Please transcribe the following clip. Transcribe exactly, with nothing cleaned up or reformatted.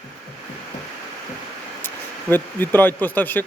Від- Відправити поставщика.